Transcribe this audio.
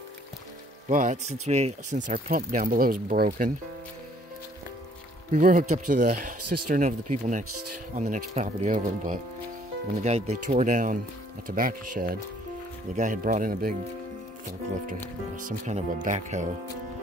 But since our pump down below is broken, we were hooked up to the cistern of the people on the next property over. But when they tore down a tobacco shed, the guy had brought in a big forklift or some kind of a backhoe.